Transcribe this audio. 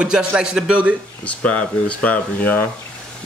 Just Lex in the building. What's poppin', y'all?